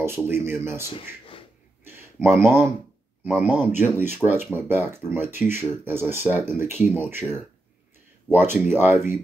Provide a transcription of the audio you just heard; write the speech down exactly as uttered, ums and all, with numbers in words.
Also leave me a message. My mom, my mom gently scratched my back through my t-shirt as I sat in the chemo chair, watching the I V.